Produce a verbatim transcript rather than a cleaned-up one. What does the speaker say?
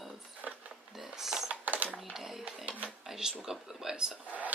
Of this thirty day thing. I just woke up, by the way, so.